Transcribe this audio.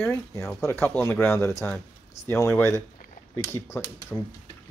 Yeah, we'll put a couple on the ground at a time. It's the only way that we keep from.